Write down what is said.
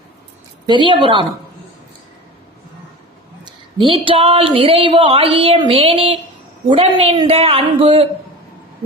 பெரிய புராணம். நீற்றால் நிறைவு ஆகிய மேனி உடன் நின்ற அன்பு.